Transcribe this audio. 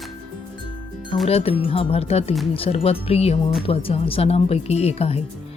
नवरात्री हा भारतातील सर्वात प्रिय महत्त्वाचा सणांपैकी एक आहे.